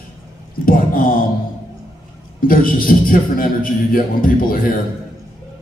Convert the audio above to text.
But there's just a different energy you get when people are here.